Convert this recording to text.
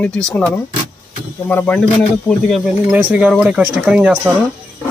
తీసుకున్నాను. మన బండి పని అయితే పూర్తిగా అయిపోయింది. మేస్త్రి గారు కూడా ఇక్కడ స్టిక్కరింగ్ చేస్తారు.